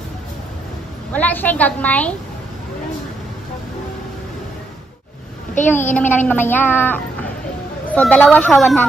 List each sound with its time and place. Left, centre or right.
1.1 s a woman's voice: centre
5.6 s a child's voice: left
5.9 s a woman's voice: centre